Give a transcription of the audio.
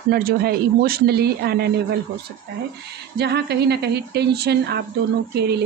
जो है इमोशनली अनएनेबल हो सकता है, जहां कहीं ना कहीं टेंशन आप दोनों के।